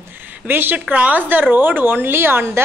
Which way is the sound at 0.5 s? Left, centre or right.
Right.